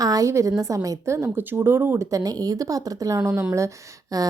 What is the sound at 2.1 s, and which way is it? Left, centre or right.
A woman's voice, right.